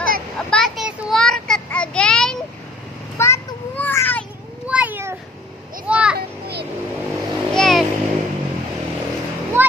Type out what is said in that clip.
But it's worked again. But why? Why? It's What? Queen. Yes. Why?